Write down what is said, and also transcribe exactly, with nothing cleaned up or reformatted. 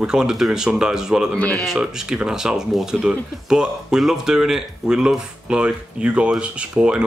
We're kind of doing Sundays as well at the minute, Yeah. so just giving ourselves more to do. But we love doing it. We love like you guys supporting